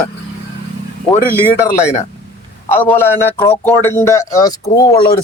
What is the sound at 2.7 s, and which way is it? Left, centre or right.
Speech, centre.